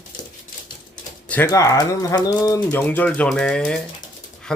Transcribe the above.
제가 아는 한은 명절 전에.